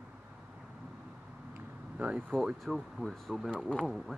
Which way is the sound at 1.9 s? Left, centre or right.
Right.